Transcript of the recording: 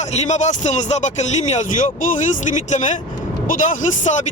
Lime bastığımızda bakın lim yazıyor. Bu hız limitleme, bu da hız sabit.